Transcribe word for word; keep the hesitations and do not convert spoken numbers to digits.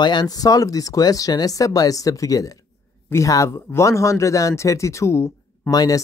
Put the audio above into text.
And solve this question step by step together. We have one hundred thirty-two minus.